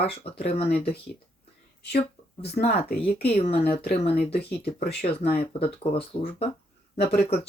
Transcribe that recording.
Ваш отриманий дохід. Щоб взнати, який у мене отриманий дохід і про що знає податкова служба, наприклад,